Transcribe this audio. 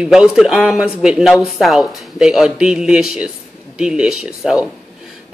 Roasted almonds with no salt. They are delicious, delicious. So